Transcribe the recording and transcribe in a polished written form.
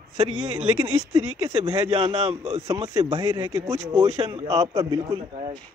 Sir ये लेकिन इस तरीके से बह जाना समझ से बाहर है कि कुछ पोर्शन आपका बिल्कुल।